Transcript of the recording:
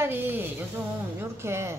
요즘 이렇게.